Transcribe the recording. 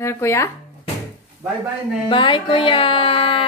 Kuya? Bye-bye, Neng. Bye, Kuya.